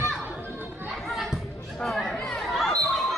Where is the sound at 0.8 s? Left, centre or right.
Centre.